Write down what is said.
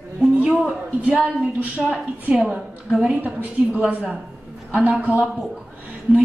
У нее идеальная душа и тело, говорит, опустив глаза. Она колобок. Но